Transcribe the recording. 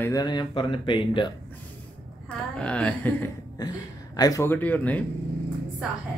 ഇതാണ് ഞാൻ പറഞ്ഞ painter. I forgot your name. Sahel.